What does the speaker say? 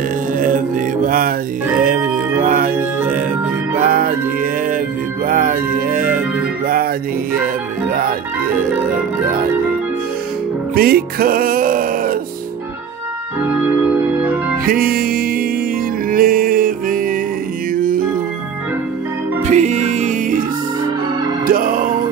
Everybody, everybody, everybody, everybody, everybody, everybody, everybody. Because he live in you. Peace don't.